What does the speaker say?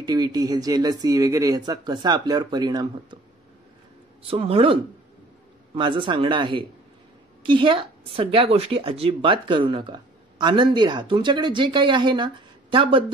Negativity, हे jealousy वगैरे ह्याचा कसा आपल्यावर परिणाम होतो. सो म्हणून माझं सांगणं आहे की ह्या सगळ्या गोष्टी अजिबात करू नका. आनंदी राहा. तुमच्याकडे जे काही आहे ना त्याबद्दल.